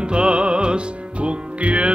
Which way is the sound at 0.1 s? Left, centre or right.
Right.